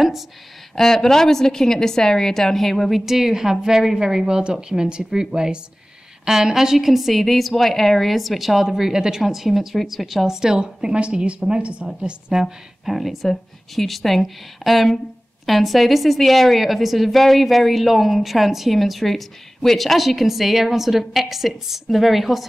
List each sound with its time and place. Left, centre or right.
0.7 s a woman's voice: centre
3.1 s a woman's voice: centre
11.0 s speech: right
12.0 s a woman's voice: centre